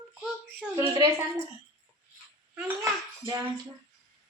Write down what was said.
खूप. तुला ड्रेस आणला का? आणला. देवांशला.